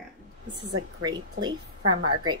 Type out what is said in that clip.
This is a grape leaf from our grape.